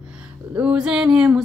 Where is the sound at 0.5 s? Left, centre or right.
Centre.